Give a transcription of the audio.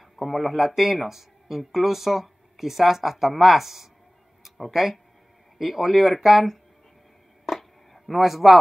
Como los latinos, incluso quizás hasta más. ¿Ok? Y Oliver Kahn no es.